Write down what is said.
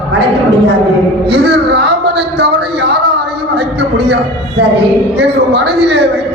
அழைக்க முடியாது. இது ராமனை தவிர யாராலையும் அழைக்க முடியாது. சரி. என்று மனதிலே வைத்து.